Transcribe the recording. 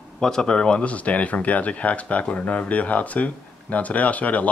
What's up everyone, this is Danny from GadgetHacks back with another video how to. Now today I'll show you the